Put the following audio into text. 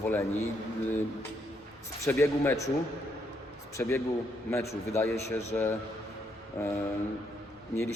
Zadowoleni. Z przebiegu meczu wydaje się, że mieliśmy.